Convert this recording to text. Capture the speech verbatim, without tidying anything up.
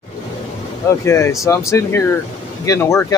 Okay, so I'm sitting here getting a workout.